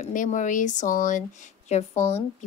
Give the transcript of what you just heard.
Memories on your phone.